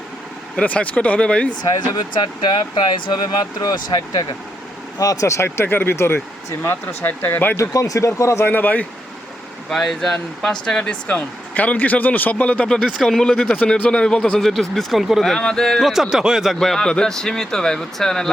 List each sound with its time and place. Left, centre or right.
0.6 s speech: left
1.6 s speech: left
4.9 s speech: left
7.5 s speech: left
8.4 s speech: left
9.6 s a man's voice: centre
13.4 s speech: centre
15.2 s a man's voice: centre
16.6 s speech: centre